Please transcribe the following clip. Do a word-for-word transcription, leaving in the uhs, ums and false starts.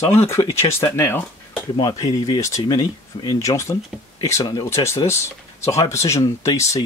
So I'm going to quickly test that now with my P D V S T Mini from Ian Johnston. Excellent little test of this. It's a high precision D C.